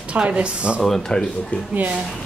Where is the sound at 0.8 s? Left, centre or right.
Centre.